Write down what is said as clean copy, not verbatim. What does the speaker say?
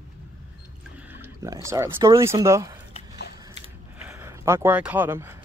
Nice. All right, let's go release him though. Back where I caught him.